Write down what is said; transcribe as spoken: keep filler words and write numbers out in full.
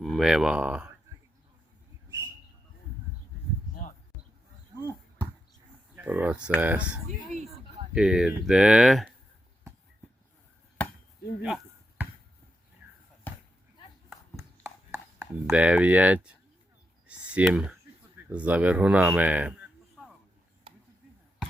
Мимо. Процес іде. Дев'ять, сім за Вергунами.